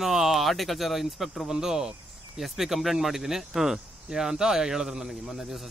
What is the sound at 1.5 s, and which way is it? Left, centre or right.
Speech, centre.